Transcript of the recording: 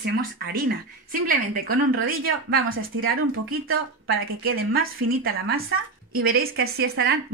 Echemos harina. Simplemente con un rodillo vamos a estirar un poquito para que quede más finita la masa y veréis que así estarán.